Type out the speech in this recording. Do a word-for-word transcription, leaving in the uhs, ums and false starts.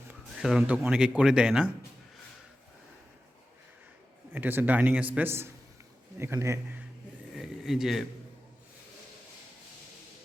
সাধারণত অনেকেই করে দেয় না। এটা হচ্ছে ডাইনিং স্পেস। এখানে এই যে।